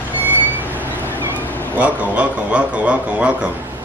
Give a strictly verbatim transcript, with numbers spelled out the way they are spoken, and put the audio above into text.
Welcome, welcome, welcome, welcome, welcome.